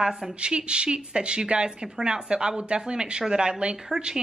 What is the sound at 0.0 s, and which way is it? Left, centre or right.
A woman's voice, centre.